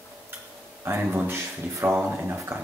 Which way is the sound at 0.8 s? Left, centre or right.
Right.